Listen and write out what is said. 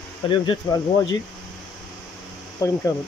اليوم جت مع البواجي طقم كامل.